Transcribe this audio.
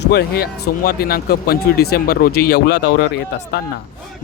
भुजबळ हे सोमवार दिनांक 25 डिसेंबर रोजी येवला दौऱ्यावर येत असताना.